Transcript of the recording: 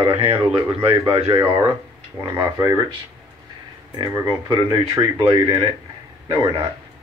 Got a handle that was made by Jayaruh, one of my favorites, and we're going to put a new treat blade in it. No, we're not.